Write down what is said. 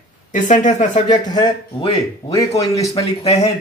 इस सेंटेंस में सब्जेक्ट है वे। वे को इंग्लिश में लिखते हैं।